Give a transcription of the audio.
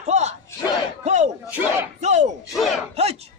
Ho! Ho! Zo! Hach!